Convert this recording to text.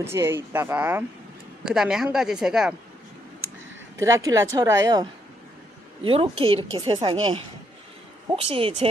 노지에 있다가 그 다음에 한 가지 제가 드라큘라 철화요. 요렇게 이렇게 세상에 혹시 제